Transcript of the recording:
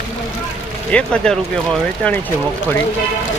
1000 રૂપિયામાં વેચાણી છે મગફળી.